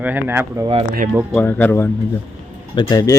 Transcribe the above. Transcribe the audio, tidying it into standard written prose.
હવે હે ને આપણો વારો છે બપોરા કરવાનો. જો બધા બે.